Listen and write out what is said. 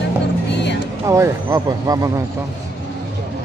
Ah, vaya, va pues, vámonos entonces.